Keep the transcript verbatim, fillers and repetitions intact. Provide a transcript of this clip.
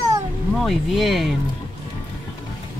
Muy bien.